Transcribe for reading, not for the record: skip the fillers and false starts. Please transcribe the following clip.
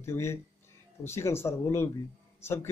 हुए तो उसी के अनुसार वो लोग भी सबके।